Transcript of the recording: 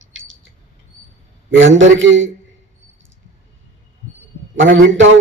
మీ అందరికీ మనం వింటాం.